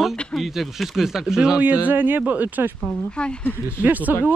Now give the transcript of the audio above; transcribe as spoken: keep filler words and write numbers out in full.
I tego wszystko jest tak Było przeżarte. jedzenie, bo... Cześć, Paweł. Hi. Wiesz Jest wszystko tak. co było?